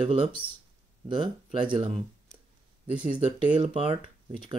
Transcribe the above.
Develops the flagellum. This is the tail part which